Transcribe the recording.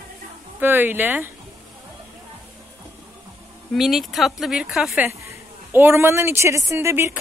Böyle minik tatlı bir kafe. Ormanın içerisinde bir